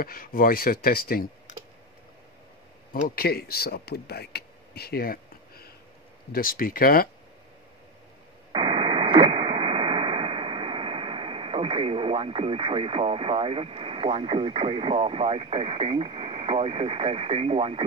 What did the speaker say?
Voice testing. Okay, so I put back here the speaker. Okay, 1, 2, 3, 4, 5. 1, 2, 3, 4, 5, testing. Voices testing. 1, 2.